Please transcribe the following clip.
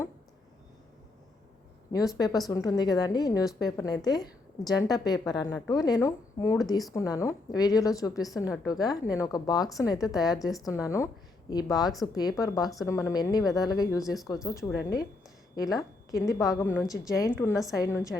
News papers ఉంటుంది కదండి, news పేపర్ని అయితే జంట పేపర్ అన్నట్టు నేను 3 తీసుకున్నాను. వీడియోలో చూపిస్తున్నట్టుగా నేను ఒక బాక్స్ని అయితే తయారు చేస్తున్నాను. ఈ బాక్స్ పేపర్ బాక్స్ను మనం ఎన్ని విధాలుగా యూజ్ చేసుకోవచ్చో చూడండి. ఇలా కింది భాగం నుంచి జాయింట్ ఉన్న సైడ్ నుంచి.